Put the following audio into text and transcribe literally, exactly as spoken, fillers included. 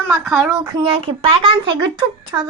마카로 그냥 그 빨간색을 툭 쳐서.